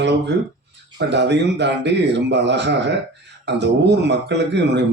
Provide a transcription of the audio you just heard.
அளவுக்கு. பட் அதையும் தாண்டி ரொம்ப அழகாக அந்த ஊர் மக்களுக்கு என்னுடைய.